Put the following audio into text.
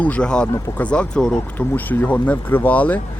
Дуже гарно показав цього року, тому що його не вкривали.